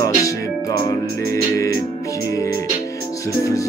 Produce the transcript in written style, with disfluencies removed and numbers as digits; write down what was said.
Arraché par les pieds, se faisant.